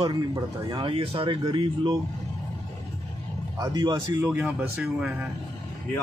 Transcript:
फर्क नहीं पड़ता। यहाँ ये सारे गरीब लोग, आदिवासी लोग यहाँ बसे हुए हैं। ये।